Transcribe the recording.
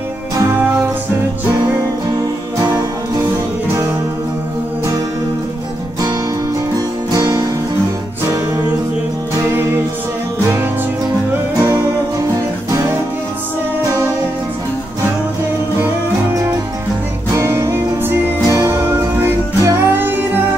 Miles a journey of you. Turn the page and read your word, the frankincense, gold and myrrh, they came to you and cried.